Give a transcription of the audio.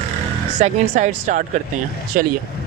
Second side start करते हैं, चलिए।